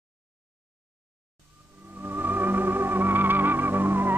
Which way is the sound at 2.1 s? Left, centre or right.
Right.